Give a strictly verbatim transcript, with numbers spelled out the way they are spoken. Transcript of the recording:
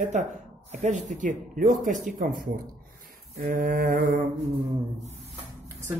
Это, опять же таки, легкость и комфорт.